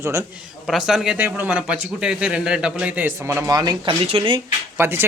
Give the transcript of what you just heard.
చూడండి, ప్రస్తుతానికైతే ఇప్పుడు మన పచ్చిగుట్ట అయితే రెండు రెండు డబ్బులు అయితే ఇస్తాం. మనం మార్నింగ్ కందిచుని పత్తి.